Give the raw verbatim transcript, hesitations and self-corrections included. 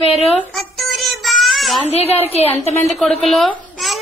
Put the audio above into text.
పేరు? గాంధీ గారికి ఎంతమంది కొడుకులు?